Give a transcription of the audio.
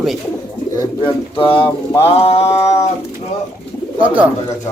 এই পেয়ারটা মাত্র কত? টাকা।